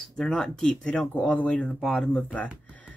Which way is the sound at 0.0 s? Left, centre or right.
Centre.